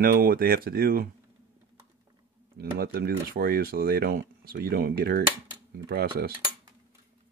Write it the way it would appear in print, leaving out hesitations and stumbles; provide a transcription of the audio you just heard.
Know what they have to do and let them do this for you so you don't get hurt in the process.